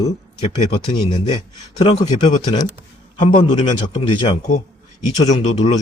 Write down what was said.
개폐 버튼이 있는데 트렁크 개폐 버튼은 한번 누르면 작동되지 않고 2초 정도.